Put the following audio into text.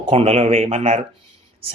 కుండలో వేయమన్నారు.